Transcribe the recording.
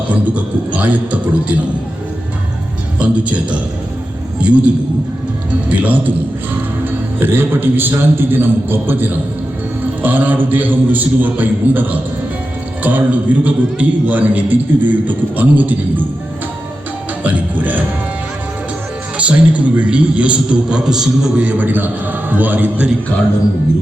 పండుగకు ఆయత్తపడు దినము. అందుచేత యూదులు పిలాతును, రేపటి విశ్రాంతి దినము గొప్ప దినము, ఆనాడు దేహములు సిలువపై ఉండరాదు, కాళ్ళు విరుగగొట్టి వానిని దింపివేయుటకు అనుమతి నిండు అని కోరారు. సైనికులు వెళ్ళి యేసుతో పాటు సిలువ వేయబడిన వారిద్దరి కాళ్లను.